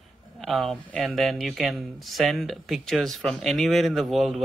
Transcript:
And then you can send pictures from anywhere in the world.